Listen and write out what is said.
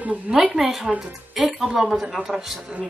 Nog nooit meegemaakt dat ik op dat moment een attractie zat en ik